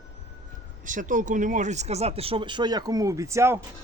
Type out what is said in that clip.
Ще толком не можуть сказати, що я кому обіцяв.